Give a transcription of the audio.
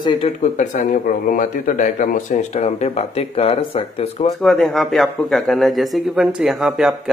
Related कोई परेशानी या प्रॉब्लम आती है तो डायरेक्ट आप मुझसे इंस्टाग्राम पे बातें कर सकते हो। उसके बाद यहाँ पे आपको क्या करना है, जैसे कि फ्रेंड्स यहाँ पे आप